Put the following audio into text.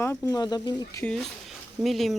Bunlar da 1200 milim.